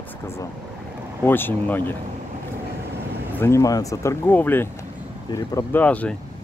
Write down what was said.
Сказал. Очень многие занимаются торговлей, перепродажей.